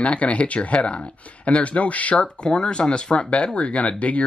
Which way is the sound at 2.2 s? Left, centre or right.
Centre.